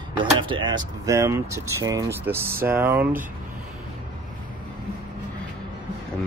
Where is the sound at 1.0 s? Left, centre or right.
Centre.